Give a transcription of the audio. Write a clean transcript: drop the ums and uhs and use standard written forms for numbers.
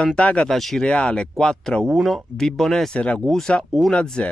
Sant'Agata Acireale 4-1, Vibonese Ragusa 1-0.